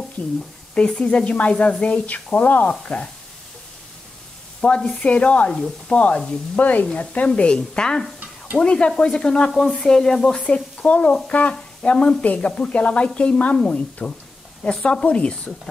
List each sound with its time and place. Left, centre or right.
0.7 s speech: left
2.7 s speech: centre
4.6 s speech: centre
8.5 s stir: left
10.4 s stir: left
11.2 s speech: left